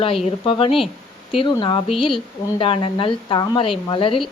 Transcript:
இருப்பவனே, திருநாபியில் உண்டான நல் தாமரை மலரில்.